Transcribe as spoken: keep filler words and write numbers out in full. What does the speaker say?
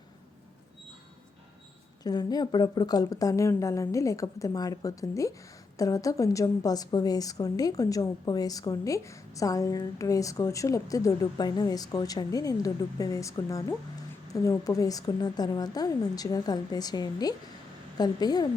చూడండి, అప్పుడప్పుడు కలుపుతానే ఉండాలండి, లేకపోతే మాడిపోతుంది. తర్వాత కొంచెం పసుపు వేసుకోండి, కొంచెం ఉప్పు వేసుకోండి. సాల్ట్ వేసుకోవచ్చు, లేకపోతే దొడ్డు ఉప్పు అయినా వేసుకోవచ్చు అండి. నేను దొడ్డు ఉప్పే వేసుకున్నాను. కొంచెం ఉప్పు వేసుకున్న తర్వాత అవి మంచిగా కలిపేసేయండి. కలిపి.